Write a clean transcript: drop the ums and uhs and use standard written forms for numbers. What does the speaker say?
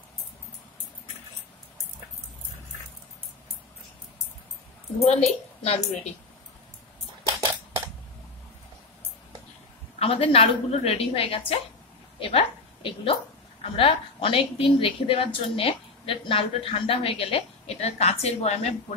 ঘোরালেই নাড়ু রেডি। আমাদের নাড়ুগুলো রেডি হয়ে গেছে। এবার এগুলো আমরা অনেক দিন রেখে দেওয়ার জন্যে নাড়ুটা ঠান্ডা হয়ে গেলে এটা কাঁচের বয়ামে ভরে।